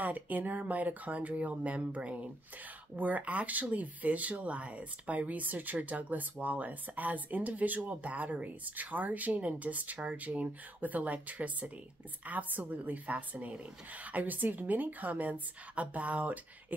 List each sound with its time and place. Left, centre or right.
0.0 s speech: right